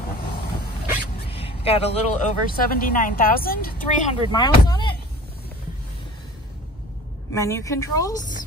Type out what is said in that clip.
Got a little over 79,300 miles on it. Menu controls.